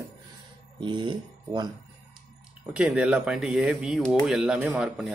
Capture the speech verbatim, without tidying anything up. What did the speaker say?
A one. Okay, இந்த எல்லா பாயிண்ட்டும் ஏ பி ஓ எல்லாமே மார்க் பண்ணி.